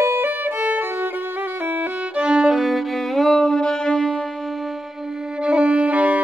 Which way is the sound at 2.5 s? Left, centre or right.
Centre.